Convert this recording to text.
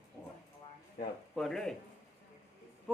ครับ เปิดเลย